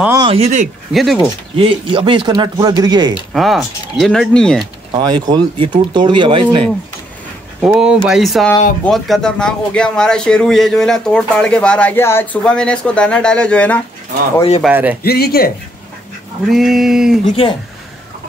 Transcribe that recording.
हाँ ये देख, ये देखो, ये अभी इसका नट पूरा गिर गया है। हाँ ये नट नहीं है। हाँ ये खोल, ये टूट तोड़ दिया भाई इसने। ओ भाई साहब बहुत खतरनाक हो गया हमारा शेरू। ये जो है ना तोड़ ताड़ के बाहर आ गया। आज सुबह मैंने इसको दाना डाला जो है ना, हाँ। और ये बाहर है। ये क्या है? अरे ये क्या है?